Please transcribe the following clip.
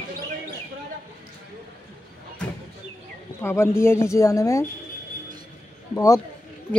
पाबंदी है नीचे जाने में बहुत।